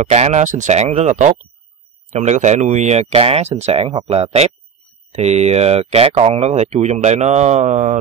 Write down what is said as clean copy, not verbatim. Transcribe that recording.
Cá nó sinh sản rất là tốt. Trong đây có thể nuôi cá sinh sản hoặc là tép. Thì cá con nó có thể chui trong đây nó.